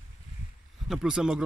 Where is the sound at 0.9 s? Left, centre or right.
Centre.